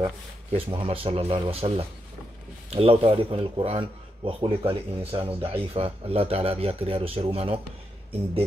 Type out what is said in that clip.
Que es Muhammad sallallahu alaihi wasallam. Allah Ta'ala dijo en el Corán: "Wa khuliqa al-insanu da'ifa". Allah Ta'ala había creado ser humano.